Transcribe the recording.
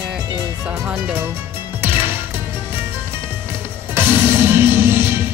There is a Hondo.